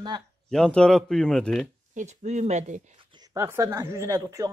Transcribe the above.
Yan taraf büyümedi. Hiç büyümedi. Baksana yüzüne tutuyor.